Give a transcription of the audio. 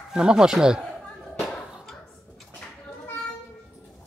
Na, mach mal schnell.